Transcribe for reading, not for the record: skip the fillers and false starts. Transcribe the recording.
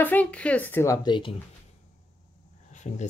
I think it's still updating. I think